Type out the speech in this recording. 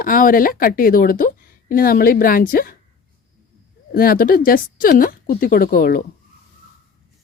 ആ ഒരില കട്ട് ചെയ്ത് കൊടുത്തു. ഇനി നമ്മൾ ഈ ബ്രാഞ്ച് ഇതിനകത്തോട്ട് ജസ്റ്റ് ഒന്ന് കുത്തി കൊടുക്കുകയുള്ളൂ.